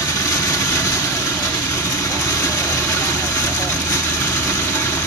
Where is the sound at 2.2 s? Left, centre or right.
Left.